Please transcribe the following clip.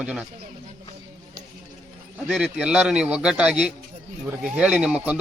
ಮಂಜುನಾಥ್. ಅದೇ ರೀತಿ ಎಲ್ಲರೂ ನೀವು ಒಗ್ಗಟ್ಟಾಗಿ ಇವರಿಗೆ ಹೇಳಿ ನಿಮ್ಮ.